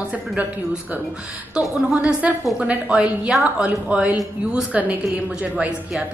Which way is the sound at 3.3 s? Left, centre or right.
Centre.